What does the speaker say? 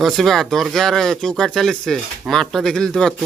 ও শিবা, দরজার চৌকাট চালিসছে, মাপটা দেখে নিতে পারতো।